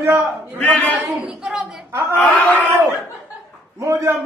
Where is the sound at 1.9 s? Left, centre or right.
Right.